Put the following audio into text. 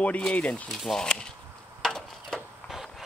48 inches long.